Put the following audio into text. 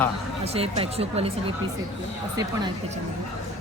असे पॅचवर्कवाले सगळे पीस आहेत ते. असे पण आहेत त्याच्यामध्ये.